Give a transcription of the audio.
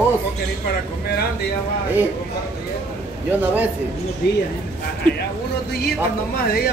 Porque ni para comer ande ya va a comprar galletas. Yo una vez, sí. Unos días, ¿eh? Allá unos días nomás de ella.